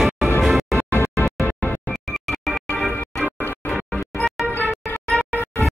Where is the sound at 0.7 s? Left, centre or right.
Left.